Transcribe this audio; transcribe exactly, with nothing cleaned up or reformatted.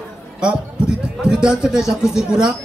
Ah, Puri- Prudence ndaja kuzigura.